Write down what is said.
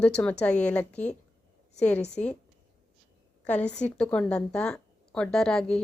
1 ಚಮಚ ಏಲಕ್ಕಿ ಸೇರಿಸಿ ಕಲಸಿಟ್ಟುಕೊಂಡಂಥ ಒಡ್ಡರಾಗಿ.